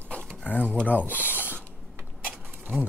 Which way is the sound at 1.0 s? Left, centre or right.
Right.